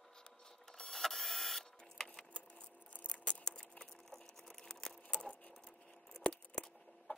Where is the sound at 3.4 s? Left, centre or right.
Left.